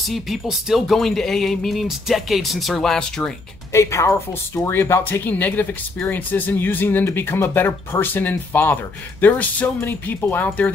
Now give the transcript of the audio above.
See people still going to AA meetings decades since their last drink. A powerful story about taking negative experiences and using them to become a better person and father. There are so many people out there.